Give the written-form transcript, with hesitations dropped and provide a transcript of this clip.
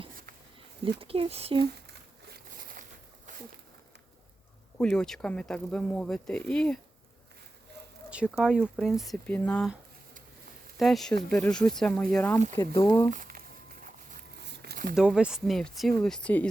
Літки всі кульочками, так би мовити. І чекаю, в принципі, на те, що збережуться мої рамки до весни в цілості і.